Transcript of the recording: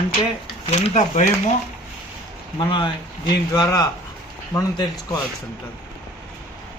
అంటే ఎంత భయమో మన దీని ద్వారా మనం తెలుసుకోవాల్సి ఉంటుంది.